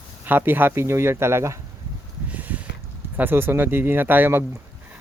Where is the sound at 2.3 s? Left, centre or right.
Centre.